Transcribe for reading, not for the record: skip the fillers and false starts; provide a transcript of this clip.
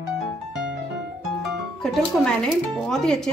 कटहल को मैंने बहुत ही अच्छे